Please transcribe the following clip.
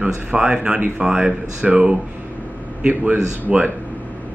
It was $5.95, so it was what,